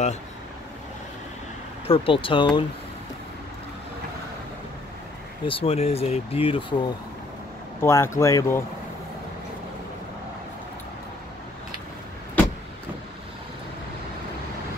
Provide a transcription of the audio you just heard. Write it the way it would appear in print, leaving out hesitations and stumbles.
Purple tone. This one is a beautiful black label.